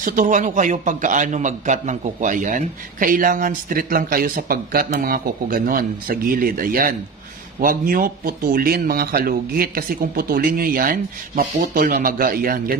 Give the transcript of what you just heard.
So turuan ko kayo pagkaano mag-cut ng kuko, ayan. Kailangan straight lang kayo sa pag-cut ng mga kuko ganon, sa gilid, ayan. Huwag nyo putulin mga kalugit kasi kung putulin nyo yan, maputol, mamaga yan.